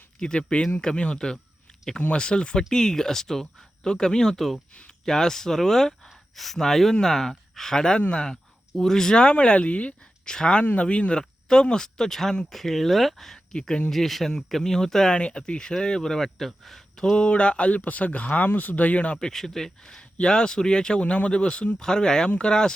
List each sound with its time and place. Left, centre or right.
0.2 s speech: centre
13.9 s speech: centre; by 19.2 s left
19.2 s speech: centre
21.0 s speech: left